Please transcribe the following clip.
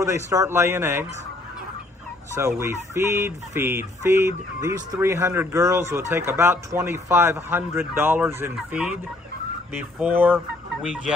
They start laying eggs. So we feed, feed, feed. These 300 girls will take about $2,500 in feed before we get.